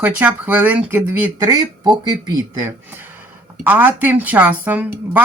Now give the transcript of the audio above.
Хоча б хвилинки 2-3 покипіти. А тим часом.